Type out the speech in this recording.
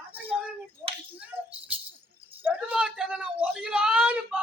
போயிட்டு எதுவா உதையலான்னு.